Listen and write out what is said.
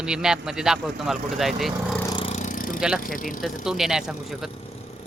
मी मॅपमध्ये दाखवतो तुम्हाला कुठं जायचं, तुमच्या लक्षात येईल. तसं तोंडी नाही सांगू शकत.